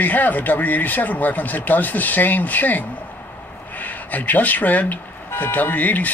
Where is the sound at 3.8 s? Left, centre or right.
Left.